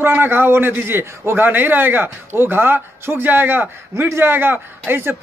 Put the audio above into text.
पुराना घाव होने दीजिए, वो घाव नहीं रहेगा, वो घाव सूख जाएगा, मिट जाएगा। ऐसे।